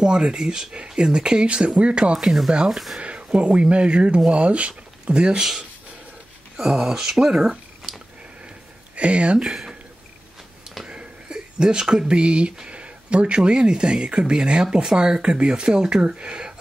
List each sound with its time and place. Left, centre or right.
0.0 s speech: right
2.1 s speech: centre
3.0 s a sound: right
3.3 s speech: right
6.5 s speech: centre
8.9 s speech: right
9.4 s speech: centre
10.9 s a sound: right
12.1 s speech: right